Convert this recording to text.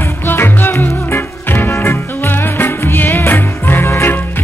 Go rule the world, yeah.